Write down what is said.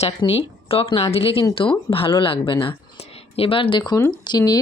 চাটনি টক না দিলে কিন্তু ভালো লাগবে না। এবার দেখুন চিনির।